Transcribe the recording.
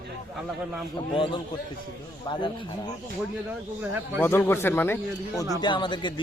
বদল করতেছিল, বাজার খারাপ। বদল করছেন মানে? ও দুইটা আমাদেরকে।